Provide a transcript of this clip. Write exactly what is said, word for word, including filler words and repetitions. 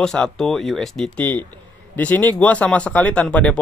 satu U S D T. Di sini gua sama sekali tanpa deposit.